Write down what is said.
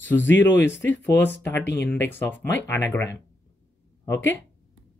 So 0 is the first starting index of my anagram. Okay.